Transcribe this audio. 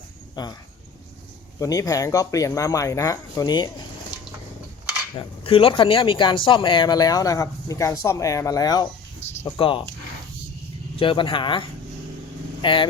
ตัวนี้แผงก็เปลี่ยนมาใหม่นะฮะตัวนี้ นะคือรถคันนี้มีการซ่อมแอร์มาแล้วนะครับ มีการซ่อมแอร์มาแล้ว แล้วก็ เจอปัญหา แอร์